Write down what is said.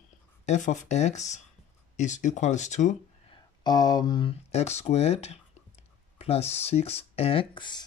F of x is equals to x squared plus 6x.